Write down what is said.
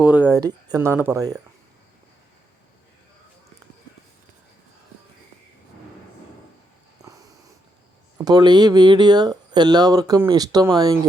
കൂറുകാരി എന്നാണ് പറയുക. അപ്പോൾ ഈ വീഡിയോ എല്ലാവർക്കും ഇഷ്ടമായെങ്കിൽ.